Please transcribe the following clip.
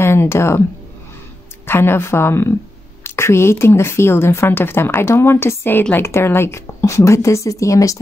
And kind of creating the field in front of them. I don't want to say it like they're like, but this is the image.